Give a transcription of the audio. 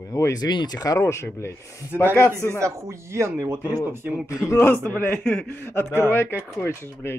Ой, извините, хорошие, блядь. Пока цена охуенные, вот видишь, по всему периметру. Просто, блядь, открывай как хочешь, блядь.